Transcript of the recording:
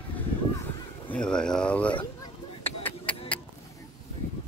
There they are, look.